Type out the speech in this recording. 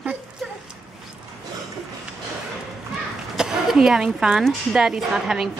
Are you having fun? Daddy's not having fun.